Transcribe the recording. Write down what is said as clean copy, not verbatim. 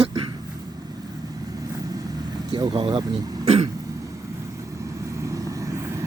เกี่ยวเขาครับอันนี้